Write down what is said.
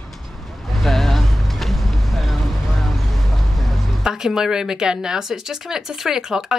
Back in my room again now, so it's just coming up to 3 o'clock.